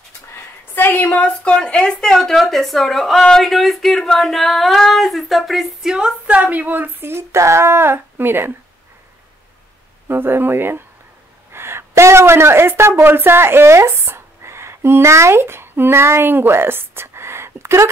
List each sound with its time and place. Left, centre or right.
0.7 s a woman's voice: left; by 6.1 s centre
6.2 s speech: right
10.0 s a woman's voice: right